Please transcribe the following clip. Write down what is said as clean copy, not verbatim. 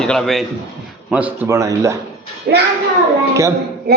બેન મસ્ત બનાવી લા. કેમ?